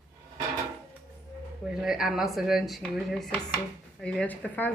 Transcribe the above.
Hoje, né, a nossa jantinha hoje vai ser sopa. A Ivete que tá fazendo.